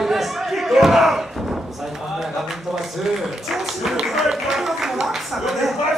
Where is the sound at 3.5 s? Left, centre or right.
Centre.